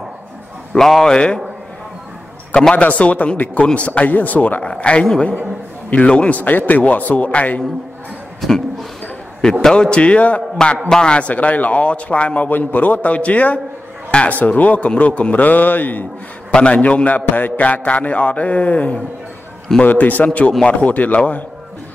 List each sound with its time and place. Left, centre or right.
0.7 s a man's voice: centre
1.1 s speech: centre
2.7 s a man's voice: left
8.4 s a sound: centre
9.0 s a man's voice: centre
12.4 s a man's voice: left
16.5 s speech: left
17.3 s a man's voice: left